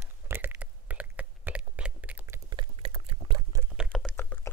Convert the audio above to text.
Pluck, pluck, pluck, pluck, pluck, pluck, pluck, pluck, pluck, pluck, pluck, pluck.